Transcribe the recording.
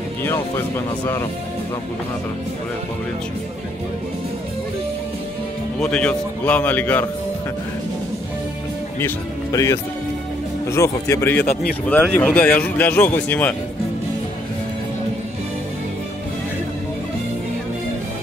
Генерал ФСБ Назаров, замгубернатора Валерий Павленович. Вот идет главный олигарх. Миша, приветствую. Жохов, тебе привет от Миши. Подожди, куда? Я для Жохова снимаю.